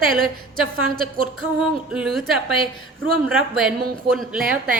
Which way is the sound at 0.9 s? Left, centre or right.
Right.